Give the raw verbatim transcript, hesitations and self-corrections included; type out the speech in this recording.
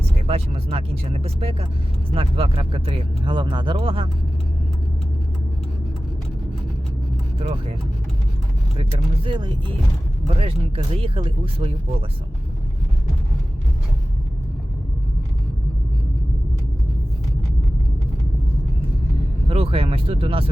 Бачимо знак «Інша небезпека», знак два крапка три головна дорога. Трохи притормозили і обережненько заїхали у свою полосу. Рухаємось. Тут у нас